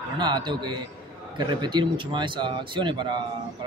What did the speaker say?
Pero nada, tengo que repetir mucho más esas acciones para